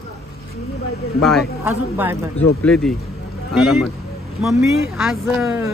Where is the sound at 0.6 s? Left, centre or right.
Left.